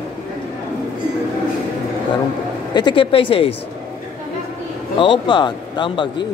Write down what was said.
¿Este qué pez es? Opa, tambaqui.